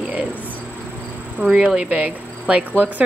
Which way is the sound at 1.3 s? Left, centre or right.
Centre.